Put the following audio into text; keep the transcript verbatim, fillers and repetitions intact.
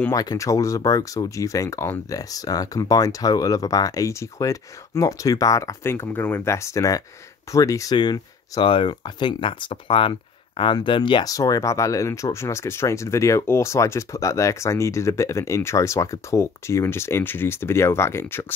All my controllers are broke, so what do you think on this? Uh, combined total of about eighty quid. Not too bad. I think I'm gonna invest in it pretty soon, so I think that's the plan. And um, yeah, sorry about that little interruption. Let's get straight into the video. Also, I just put that there because I needed a bit of an intro so I could talk to you and just introduce the video without getting chucked.